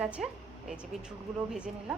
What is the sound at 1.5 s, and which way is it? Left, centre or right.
Speech, centre.